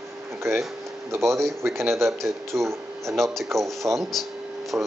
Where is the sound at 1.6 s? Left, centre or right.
Right.